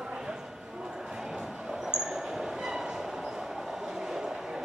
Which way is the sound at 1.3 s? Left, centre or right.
Centre.